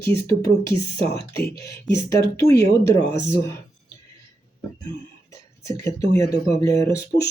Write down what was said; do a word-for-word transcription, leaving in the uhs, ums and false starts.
Тісто прокисати і стартує одразу. От. Це для того я додаю розпушувач.